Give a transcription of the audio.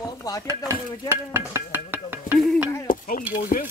Ông bảo chết đâu mà chết. Không có.